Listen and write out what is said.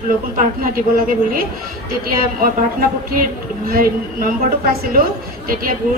লঘোণ প্ৰাৰ্থনা দিব লাগে বুলি। তেতিয়া মই প্ৰাৰ্থনা পুথিৰ নম্বৰটো পাইছিলোঁ। তেতিয়া গুৰু।